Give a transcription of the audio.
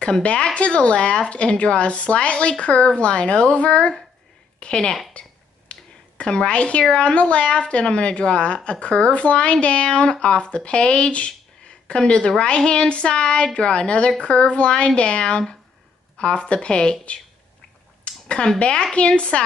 Come back to the left and draw a slightly curved line over, connect. Come right here on the left and I'm going to draw a curved line down off the page. Come to the right hand side, draw another curved line down off the page. Come back inside.